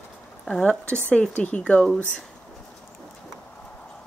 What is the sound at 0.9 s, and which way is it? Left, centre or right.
Speech, left.